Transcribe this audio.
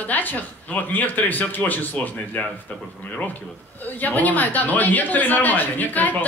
Задачах. Ну вот некоторые все-таки очень сложные для такой формулировки. Вот. Я понимаю, да, но некоторые нормально, некоторые.